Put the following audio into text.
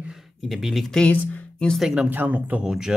ile birlikteyiz. Instagram kel.hoca.